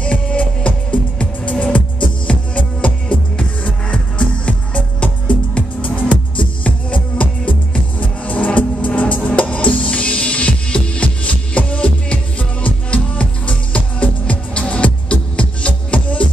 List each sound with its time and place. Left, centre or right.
0.0 s music: left
5.9 s music: left